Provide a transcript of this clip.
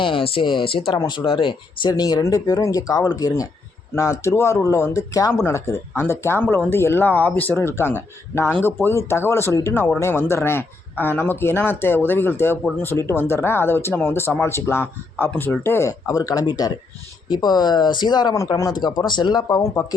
சீதாராமன் சொல்கிறாரு, சரி நீங்கள் ரெண்டு பேரும் இங்கே காவலுக்கு இருங்க, நான் திருவாரூரில் வந்து கேம்பு நடக்குது, அந்த கேம்பில் வந்து எல்லா ஆஃபீஸரும் இருக்காங்க, நான் அங்கே போய் தகவலை சொல்லிவிட்டு நான் உடனே வந்துடுறேன், நமக்கு என்னென்ன உதவிகள் தேவைப்படுதுன்னு சொல்லிட்டு வந்துடுறேன், அதை வச்சு நம்ம வந்து சமாளிச்சுக்கலாம் அப்படின்னு சொல்லிட்டு அவர் கிளம்பிட்டார். இப்போ சீதாராமன் கிளம்புனதுக்கு அப்புறம் செல்லப்பாவும்.